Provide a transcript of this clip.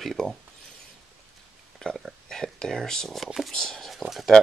People. Got her hit there, so oops, take a look at that.